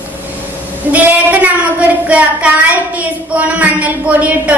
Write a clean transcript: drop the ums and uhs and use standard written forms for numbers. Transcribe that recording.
ഇതിലേക്ക് നമുക്കൊരു 1/4 ടീസ്പൂൺ മഞ്ഞൾപ്പൊടി ഇട്ട്.